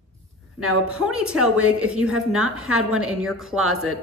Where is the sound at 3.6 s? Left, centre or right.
Right.